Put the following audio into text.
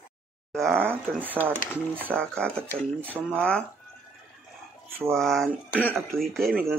Kan sa hmin sa kha ka chan sawm a chuan a tui tlem in kan.